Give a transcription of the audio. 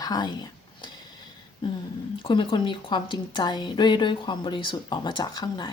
ให้อะคุณเป็นคนมีความจริงใจด้วยความบริสุทธิ์ออกมาจากข้างใน